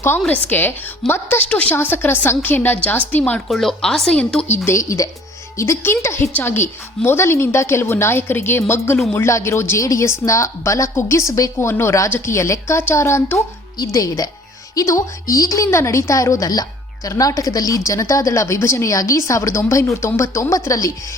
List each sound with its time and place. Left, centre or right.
0.3 s a woman's voice: left
1.5 s a woman's voice: centre
1.7 s a woman's voice: left
3.5 s speech: centre
4.6 s a woman's voice: left
11.6 s a woman's voice: left
13.8 s a woman's voice: left